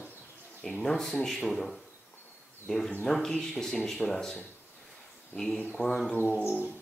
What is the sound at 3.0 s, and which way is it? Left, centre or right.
Speech, centre.